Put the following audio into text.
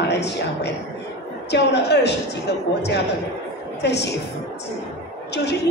马来西亚回来，教了20几个国家的人在写福字，就是。